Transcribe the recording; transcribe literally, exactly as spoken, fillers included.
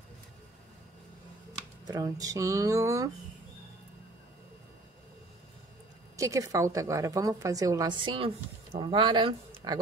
Prontinho. O que que falta agora? Vamos fazer o lacinho? Vambora? Agora.